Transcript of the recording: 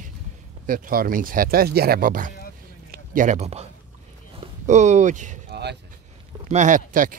537-es, gyere babám, gyere baba. Úgy, mehettek.